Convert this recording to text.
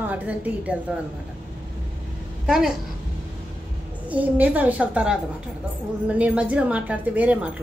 అటుదంటే ఇటు వెళ్తాం అనమాట. కానీ ఈ మిగతా విషయాల తర్వాత మాట్లాడదాం. నేను మధ్యలో మాట్లాడితే వేరే మాటలు.